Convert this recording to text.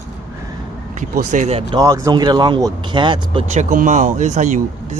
People say that dogs don't get along with cats, but check them out. This is